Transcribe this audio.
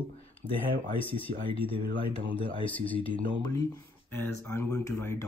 They have ICCID, they will write down their ICCID normally, as I'm going to write down.